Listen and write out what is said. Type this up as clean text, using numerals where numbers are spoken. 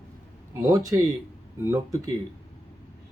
మోచేయి నొప్పికి.